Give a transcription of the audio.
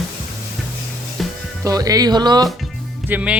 তো এই হলো যে মেইন।